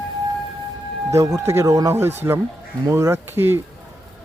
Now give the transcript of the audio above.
দেওঘর থেকে রওনা হয়েছিলাম ময়ূরাক্ষী।